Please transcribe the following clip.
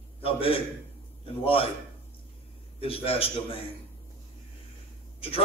How big and wide his vast domain. To try